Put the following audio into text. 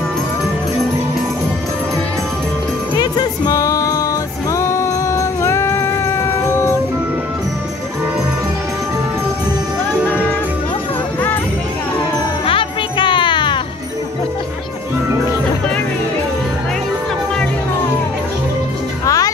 It's a small, small world. Africa! Safari! We're in Safari.